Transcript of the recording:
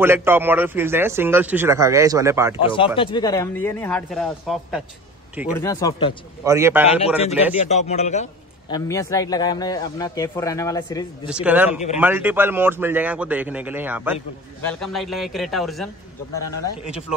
Full एक top model feel देंगे, single stitch रखा गया है इस वाले पार्ट के ऊपर। सॉफ्ट टच भी करे हमने, ये नहीं हार्ड चला, सॉफ्ट टच, ठीक है, original soft touch. और ये पैनल पूरा रिप्लेस दिया टॉप मॉडल का। एम्बियंस लाइट लगाया हमने अपना K4 रहने वाला सीरीज, जिसके अंदर मल्टीपल मोड्स मिल जाएंगे आपको देखने के लिए यहाँ पर। बिल्कुल welcome light लगाई क्रेटा ओरिजिनल जो अपना रहने वाला है। नीचे फ्लोर।